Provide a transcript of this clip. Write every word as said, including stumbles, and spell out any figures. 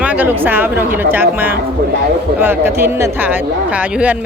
มากับลูกสาวพี่น้องขี่รถจักรมา ว่ากระถินน่ะถ่าถ่าอยู่เฮือน